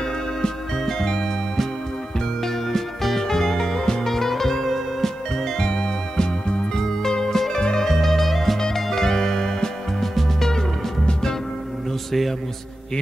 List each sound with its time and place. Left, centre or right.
0.8 s music: centre
5.6 s music: left
7.9 s music: centre
8.7 s music: centre
12.1 s music: centre